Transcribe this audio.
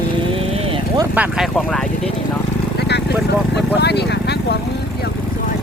นี่โอ้ยบ้านขายของหลายอยู่เด้นี่เนาะ แล้วก็ เพิ่นบ่ ซอยนี่ค่ะทางขวามือเลี้ยวขึ้นซอย